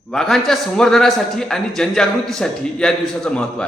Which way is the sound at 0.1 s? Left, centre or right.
Centre.